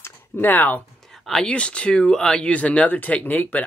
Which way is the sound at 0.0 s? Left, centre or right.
Left.